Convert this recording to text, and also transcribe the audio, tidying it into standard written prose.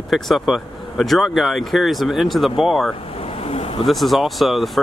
Picks up a drunk guy and carries him into the bar. But this is also the first.